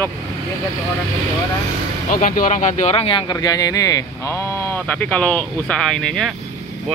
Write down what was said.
Dia ganti orang, ganti orang. Oh, ganti orang, ganti orang yang kerjanya ini. Oh, tapi kalau usaha ininya.